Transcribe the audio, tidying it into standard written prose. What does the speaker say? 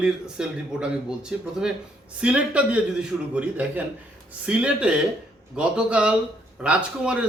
Sell report আমি বলছি। প্রথমে সিলেটটা দিয়ে যদি শুরু করি, দেখেন সিলেটে গতকাল রাজকুমারের